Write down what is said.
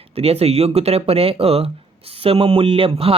तर याचं योग्य उत्तर आहे पर्याय अ, सममूल्य भाग.